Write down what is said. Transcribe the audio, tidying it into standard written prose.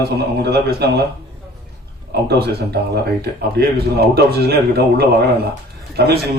சொன்ன உங்கள்கிட்ட தான் பேசினாங்களா? Out of ஸ்டேஷன்ட்டாங்களா? ரைட்டு, அப்படியே இருக்க சொல்லுங்க. அவுட் ஆஃப் ஸ்டேஷன்லேயே இருக்கட்டும், உள்ளே வர வேணாம். தமிழ் சினிமா.